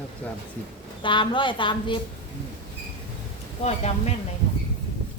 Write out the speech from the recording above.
30 330 ก็จำแม่นเลยค่ะ